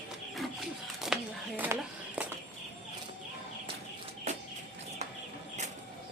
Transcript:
হয়ে গেল।